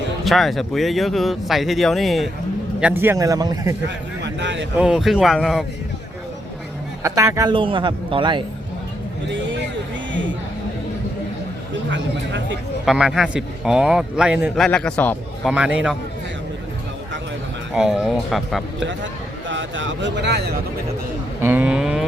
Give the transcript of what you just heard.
ใช่ใส่ปุ๋ยเยอะๆคือใส่ทีเดียวนี่ยันเที่ยงเลยละมั้งนี่ ใช่ครึ่งวันได้เลยครับ โอ้ครึ่งวันแล้วครับ อัตราการลงนะครับ ต่อไร่ ตัวนี้อยู่ที่พื้นฐานประมาณ50 ประมาณ 50 อ๋อไร่หนึ่งไร่ละกระสอบประมาณนี้เนาะ ใช่ครับเราตั้งไว้ประมาณ อ๋อครับครับ แล้วถ้าจะเอาเพิ่มก็ได้แต่เราต้องไปสเติม อื